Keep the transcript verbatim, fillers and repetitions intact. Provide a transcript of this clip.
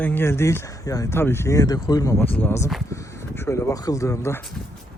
Engel değil. Yani tabii ki yine de koyulmaması lazım. Şöyle bakıldığında.